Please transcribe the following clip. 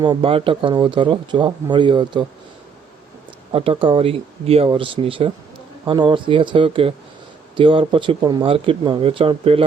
12%નો વધારો જોવા મળ્યો હતો. આ ટકાવારી ગયા વર્ષની છે. આનો અર્થ એ થયો કે તહેવાર પછી પણ માર્કેટમાં વેચાણ પહેલાં.